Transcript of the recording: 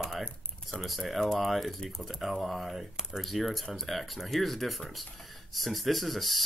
So I'm going to say li is equal to li, or 0 times x. Now here's the difference. Since this is a